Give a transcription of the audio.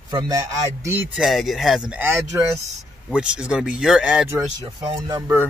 From that ID tag, it has an address, which is going to be your address, your phone number.